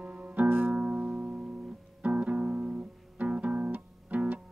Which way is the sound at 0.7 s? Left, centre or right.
Centre.